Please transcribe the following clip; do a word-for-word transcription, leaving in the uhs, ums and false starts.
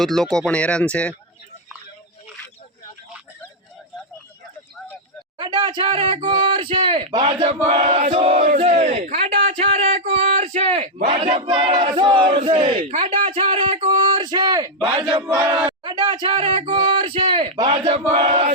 લોકો પણ હેરાન છે. ખાડા છારે કોર છે. ભાજપ વાળા ચોર છે. ખાડા છારે કોર છે. ભાજપ વાળા ચોર છે. ખાડા છારે કોર છે. ભાજપ વાળા. ખાડા છારે કોર છે. ભાજપ વાળા.